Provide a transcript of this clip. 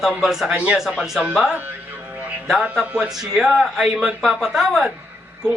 Tambal sa kanya sa pagsamba, datapwat siya ay magpapatawad kung